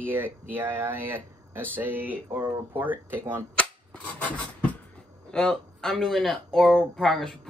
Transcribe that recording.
DIISA oral report. Take one. Well, I'm doing an oral progress report.